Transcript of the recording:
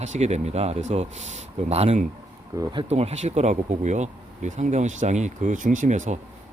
하시게 됩니다. 그래서 많은 활동을 하실 거라고 보고요. 우리 상대원 시장이 그 중심에서